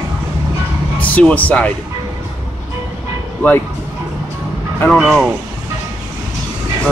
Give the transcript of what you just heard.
Suicide. Like, I don't know.